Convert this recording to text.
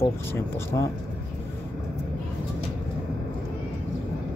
Propre, c'est important.